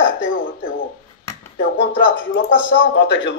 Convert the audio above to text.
Tem o contrato de locação. Conta de